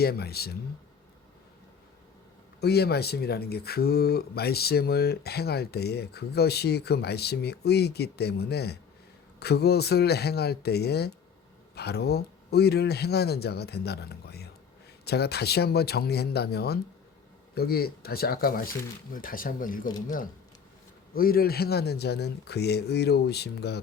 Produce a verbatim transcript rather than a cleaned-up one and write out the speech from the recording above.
말씀. 의의 말씀이라는 게 그 말씀을 행할 때에 그것이 그 말씀이 의이기 때문에 그것을 행할 때에 바로 의를 행하는 자가 된다라는 거예요. 제가 다시 한번 정리한다면 여기 다시 아까 말씀을 다시 한번 읽어보면 의를 행하는 자는 그의 의로우심과.